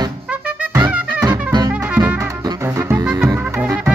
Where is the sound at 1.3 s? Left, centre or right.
Right.